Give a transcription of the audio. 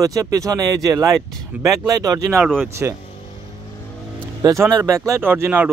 রয়েছে। পেছনে এই যে light, backlight original রয়েছে, পেছনের ব্যাকলাইট অরিজিনাল।